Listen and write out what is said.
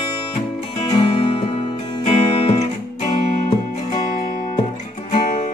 (no speech)